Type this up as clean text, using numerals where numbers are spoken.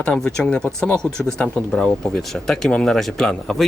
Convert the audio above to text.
A tam wyciągnę pod samochód, żeby stamtąd brało powietrze. Taki mam na razie plan. A wy